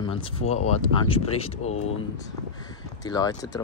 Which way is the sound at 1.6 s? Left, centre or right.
Left.